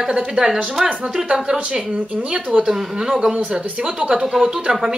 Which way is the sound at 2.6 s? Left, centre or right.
Centre.